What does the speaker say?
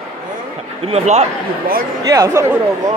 Huh? You my vlog? You vlogging? Yeah, what's up?